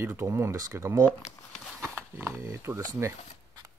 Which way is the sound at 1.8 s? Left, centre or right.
Right.